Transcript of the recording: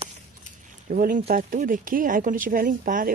Eu vou limpar tudo aqui, aí quando tiver limpado,